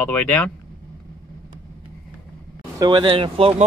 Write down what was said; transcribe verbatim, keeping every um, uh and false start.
All the way down. So with it in float mode,